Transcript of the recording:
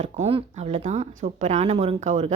இருக்கும். அவ்வளோதான், சூப்பரான முருங்கைக்காய் ஊறுகாய்.